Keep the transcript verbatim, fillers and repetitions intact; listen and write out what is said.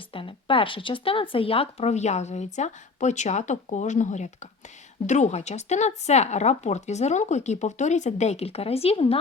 Частини. Перша частина – це як пров'язується початок кожного рядка. Друга частина – це рапорт візерунку, який повторюється декілька разів на